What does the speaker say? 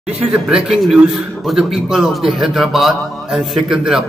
This is a breaking news for the people of the Hyderabad and Secunderabad.